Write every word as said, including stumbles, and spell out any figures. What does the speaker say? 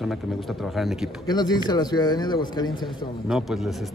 Que me gusta trabajar en equipo. ¿Qué nos dice a la ciudadanía de Aguascalientes en este momento? No, pues les